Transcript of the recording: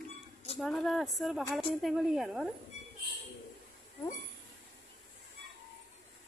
බලන්න අර ඇස්වල වහලා තියෙන තැන් වලින් යනවා අර. ඈ.